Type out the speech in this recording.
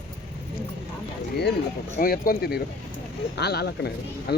ಏನಿಲ್ಲ, ಹ್ಞೂ, ಎತ್ಕೊಂತೀನಿ ಇರು. ಅಲ್ಲ ಅಲ್ಲ ಕಣ, ಇರು. ಅಲ್ಲಿ.